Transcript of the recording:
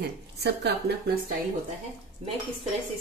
सबका अपना अपना स्टाइल होता है। मैं किस तरह से।